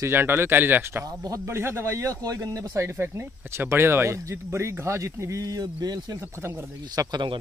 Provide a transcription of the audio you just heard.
Syngenta वाले कैलिज extra. हाँ, बहुत बढ़िया दवाई है, कोई गन्ने पर साइड इफेक्ट नहीं। अच्छा, बढ़िया दवाई है। बड़ी घास जितनी भी बेल सेल सब खत्म कर देगी। सब खत्म कर।